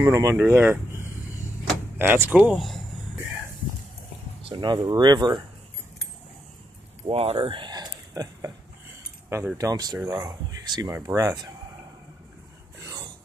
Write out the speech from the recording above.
Aluminum under there. That's cool. It's another river. Water. Another dumpster though. You see my breath.